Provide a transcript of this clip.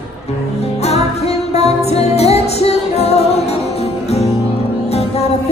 I came back to let you know. Got a